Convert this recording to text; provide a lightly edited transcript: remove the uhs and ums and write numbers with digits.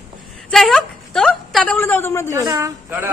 যাই হোক, তো টাটা বলে দাও তোমরা দুজন।